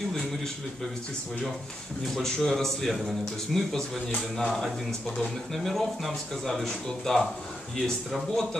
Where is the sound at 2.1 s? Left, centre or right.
Centre.